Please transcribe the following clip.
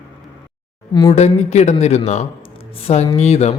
മുടങ്ങിക്കിടന്നിരുന്ന സംഗീതം.